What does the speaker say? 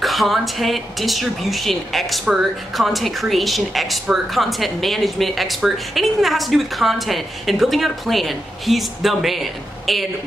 Content distribution expert, content creation expert, content management expert, anything that has to do with content and building out a plan, he's the man. And